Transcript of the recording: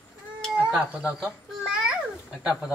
একটা আপা দাও তো, একটা আপা।